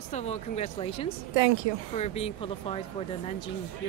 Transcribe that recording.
First of all, congratulations. Thank you. For being qualified for the Nanjing.